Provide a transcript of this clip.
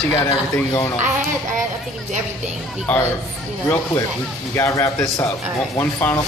She got everything going on. I have to give you everything because, All right, you know. Real quick, we got to wrap this up. All right. One final